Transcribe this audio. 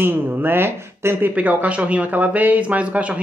Né? Tentei pegar o cachorrinho aquela vez, mas o cachorrinho